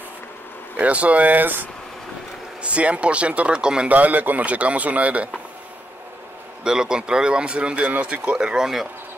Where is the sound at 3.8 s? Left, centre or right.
Right.